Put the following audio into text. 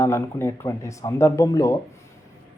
అనుకునేటువంటి సందర్భంలో.